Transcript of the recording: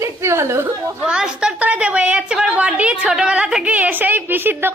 দেখতে ভালো। বস তোর তোরা দেবো। এই হচ্ছে আমার বডি, ছোটবেলা থেকে এসেই পিসির।